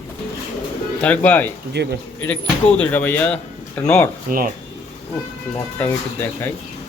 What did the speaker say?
তারেক ভাই। জি ভাই। এটা কি কবুতর এটা ভাইয়া? এটা নর? নর। নরটা আমি একটু দেখাই।